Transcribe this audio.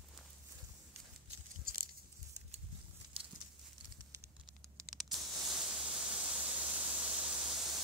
(no speech)